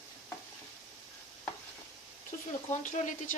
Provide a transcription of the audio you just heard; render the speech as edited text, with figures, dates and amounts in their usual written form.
Tuzunu kontrol edeceğim.